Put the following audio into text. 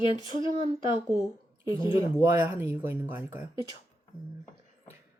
소중하다고 얘기해요. 동전을 모아야 하는 이유가 있는 거 아닐까요? 그렇죠.